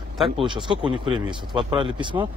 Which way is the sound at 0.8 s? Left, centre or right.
Centre.